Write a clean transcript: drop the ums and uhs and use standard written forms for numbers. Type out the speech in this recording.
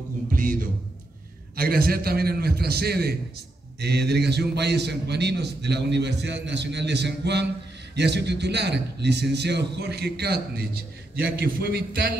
Cumplido. Agradecer también a nuestra sede, Delegación Valles Sanjuaninos de la Universidad Nacional de San Juan, y a su titular, licenciado Jorge Katnich, ya que fue vital